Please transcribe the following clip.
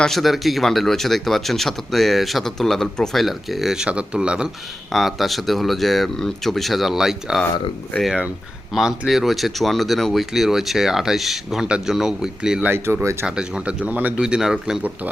তার সাথে আর কী কী বান্ডেল রয়েছে দেখতে পাচ্ছেন, 77 লেভেল প্রোফাইল আর কি, 77 লেভেল। আর তার সাথে হলো যে 24,000 লাইক, আর মান্থলি রয়েছে 54 দিনের, উইকলি রয়েছে 28 ঘন্টার জন্য, উইকলি লাইটও রয়েছে 28 ঘন্টার জন্য, মানে 2 দিন আরও ক্লেম করতে পারবেন।